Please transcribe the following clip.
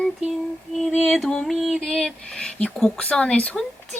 이 곡선의 손짓.